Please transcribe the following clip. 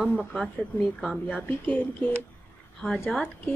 मकासद में कामयाबी के लिए, हाजात के।